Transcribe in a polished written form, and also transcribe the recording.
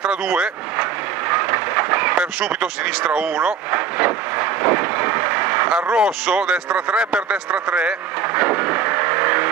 2, per subito sinistra 1, al rosso destra 3 per destra 3.